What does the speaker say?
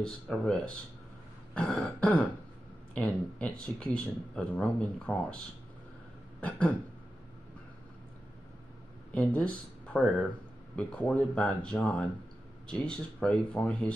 Arrest and execution of the Roman cross. In this prayer recorded by John, Jesus prayed for his